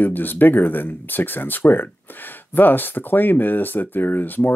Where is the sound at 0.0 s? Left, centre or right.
Left.